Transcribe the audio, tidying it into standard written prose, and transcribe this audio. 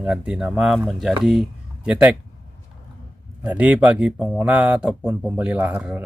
Ganti nama menjadi JTEC. Jadi bagi pengguna ataupun pembeli